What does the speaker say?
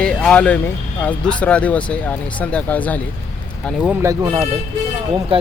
आलोय मी, आज दुसरा दिवस आहे आणि संध्याकाळ झाली आणि ओमला घेऊन आलो. ओम काय.